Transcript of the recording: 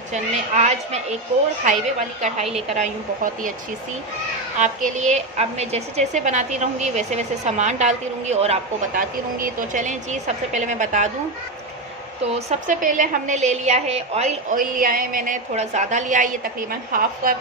Kitchen में। आज मैं एक और हाईवे वाली कढ़ाई लेकर आई हूँ, बहुत ही अच्छी सी आपके लिए। अब मैं जैसे जैसे बनाती रहूँगी वैसे वैसे सामान डालती रहूँगी और आपको बताती रहूँगी। तो चलें जी, सबसे पहले मैं बता दूँ, तो सबसे पहले हमने ले लिया है ऑयल। ऑयल लिया है मैंने, थोड़ा ज़्यादा लिया है, ये तकरीबन हाफ कप।